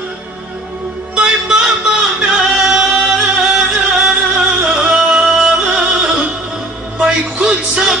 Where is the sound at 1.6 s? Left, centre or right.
Centre.